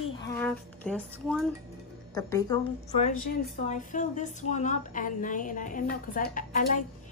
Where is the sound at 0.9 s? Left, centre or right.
Centre.